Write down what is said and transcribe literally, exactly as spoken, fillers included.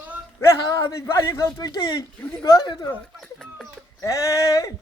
রে হ্যাঁ, আমি বাড়ি তো তুই কি তুই তো এই।